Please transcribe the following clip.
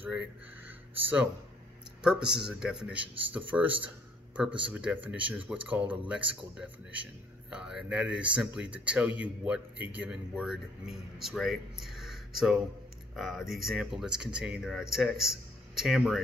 Right? So, purposes of definitions. The first purpose of a definition is what's called a lexical definition. And that is simply to tell you what a given word means, right? So, the example that's contained in our text, tamarind.